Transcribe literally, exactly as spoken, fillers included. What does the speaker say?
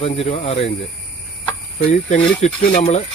അഞ്ച് രൂപ ആ റേഞ്ച്. അപ്പോൾ ഈ തെങ്ങിന് ചുറ്റും നമ്മൾ.